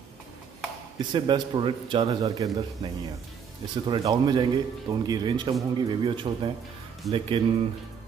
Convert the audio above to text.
इससे best product 4000 के अंदर नहीं है। इससे थोड़े डाउन में जाएंगे तो उनकी रेंज कम होंगी, वे भी अच्छे होते हैं, लेकिन।